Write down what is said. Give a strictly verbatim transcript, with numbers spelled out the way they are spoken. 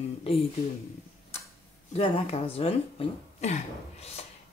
Et de, de Hanna Karlzon, oui.